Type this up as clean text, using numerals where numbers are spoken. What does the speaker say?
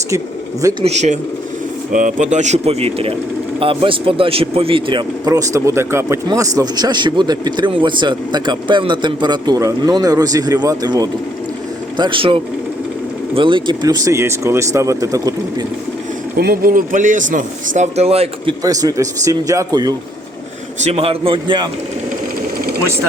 Виключить подачу повітря. А без подачі повітря просто буде капати масло, в чаші буде підтримуватися така певна температура, але не розігрівати воду. Так що великі плюси є, коли ставити таку турбіну. Кому було полезно, ставте лайк, підписуйтесь. Всім дякую, всім гарного дня. Ось так.